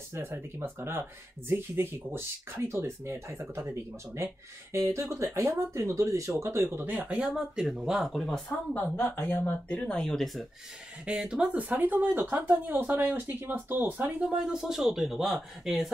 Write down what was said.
出題されてきますから、ぜひぜひここしっかりとですね、対策立てていきましょうね。ということで、誤ってるのどれでしょうかということで、誤ってるのは、これは3番が誤ってる内容です。まず、サリドマイド、簡単におさらいをしていきますと、サリドマイド訴訟というのは、